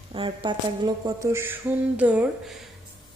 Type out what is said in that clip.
আর পাতাগুলো কত সুন্দর।